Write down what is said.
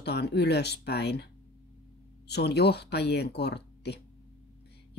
Ylöspäin. Se on johtajien kortti.